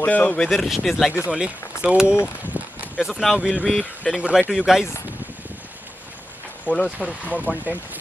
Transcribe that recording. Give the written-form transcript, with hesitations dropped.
The weather stays like this only. So as of now, we'll be telling goodbye to you guys. Follow us for more content.